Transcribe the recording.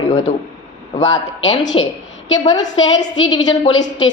હતું. વાત એમ છે કે ભરૂચ શહેર C division police.